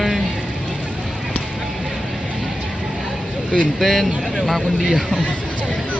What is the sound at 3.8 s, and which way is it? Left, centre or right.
Speech, centre.